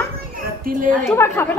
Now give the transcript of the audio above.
তোমার খাবে।